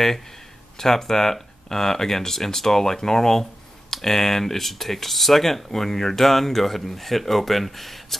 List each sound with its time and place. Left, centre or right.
0.7 s speech: centre